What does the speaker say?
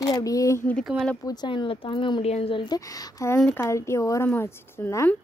அப்படியே இதுக்கு மேலே பூச்சா என்னால் தாங்க முடியாதுன்னு சொல்லிட்டு அதெல்லாம் கழட்டி ஓரமாக வச்சுட்டு இருந்தேன்.